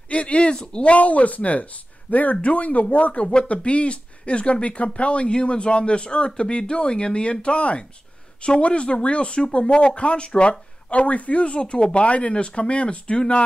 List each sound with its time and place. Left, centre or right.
0.1 s speech: left
0.5 s speech: left
0.8 s speech: left